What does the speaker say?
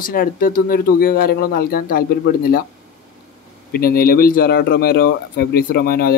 അടുത്തെത്തുന്ന ഒരു തുകയോ കാര്യങ്ങളോ നൽകാൻ താല്പര്യപ്പെടുന്നില്ല. പിന്നെ നിലവിൽ ജെറാർഡ് റൊമേറോ, ഫാബ്രിസിയോ റൊമാനോ.